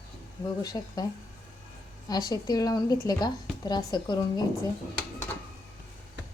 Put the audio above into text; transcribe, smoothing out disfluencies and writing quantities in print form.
बघू शकताय, असे तीळ लावून घेतले का तर असं करून घ्यायचं.